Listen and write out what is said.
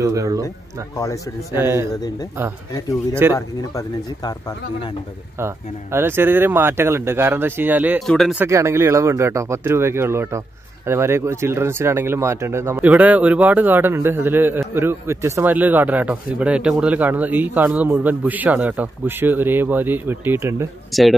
രൂപയുള്ളൂ. കോളേജ് സ്റ്റുഡൻസിനാണെങ്കിൽ 20 ഉണ്ട്. പിന്നെ ടൂ വീലർ പാർക്കിങ്ങിന് 15, കാർ പാർക്കിങ്ങിന് 50. അതിൽ ചെറിയ ചെറിയ മാറ്റങ്ങളുണ്ട്. കാരണം എന്താ വെച്ച് കഴിഞ്ഞാൽ സ്റ്റുഡൻസ് ഒക്കെ ആണെങ്കിൽ ഇളവുണ്ട് കേട്ടോ, 10 രൂപയൊക്കെ ഉള്ളൂ കേട്ടോ. അതേമാതിരി ചിൽഡ്രൻസിനാണെങ്കിലും മാറ്റമുണ്ട്. ഇവിടെ ഒരുപാട് ഗാർഡൻ ഉണ്ട്. അതിൽ ഒരു വ്യത്യസ്തമായിട്ടുള്ള ഗാർഡൻ കേട്ടോ. ഇവിടെ ഏറ്റവും കൂടുതൽ കാണുന്നത് ഈ കാണുന്നത് മുഴുവൻ ബുഷാണ് കേട്ടോ. ബുഷ് ഒരേമാതിരി വെട്ടിയിട്ടുണ്ട്. സൈഡ്.